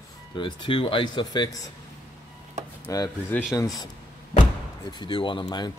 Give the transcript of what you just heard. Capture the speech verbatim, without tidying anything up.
There is two ISOFIX uh, positions if you do want to mount.